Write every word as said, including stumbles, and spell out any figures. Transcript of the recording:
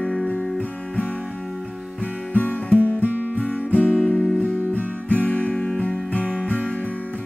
(no speech)